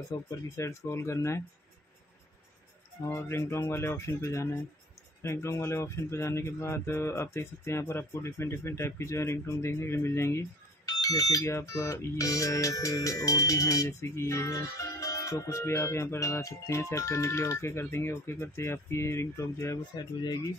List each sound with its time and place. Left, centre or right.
0.6 s speech: left
3.0 s speech: left
10.9 s speech: left